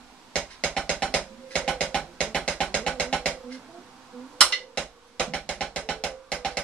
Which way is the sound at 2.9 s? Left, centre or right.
Centre.